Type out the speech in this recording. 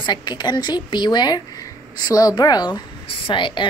Psychic Energy, Beware, Slowbro,